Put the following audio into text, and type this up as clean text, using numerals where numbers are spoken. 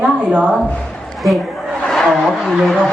ได้เหรอ เด็ก อ๋อมีเลยนะ